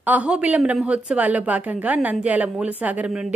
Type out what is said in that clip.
అహోబిలం బ్రహ్మోత్సవాల్లో భాగంగా నంద్యాల మూలసాగరం నుండి